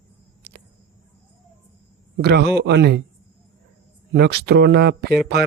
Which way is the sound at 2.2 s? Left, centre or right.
Right.